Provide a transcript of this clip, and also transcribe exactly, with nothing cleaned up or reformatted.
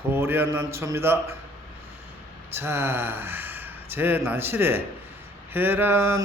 코리안 난초입니다. 자, 제 난실에 해란.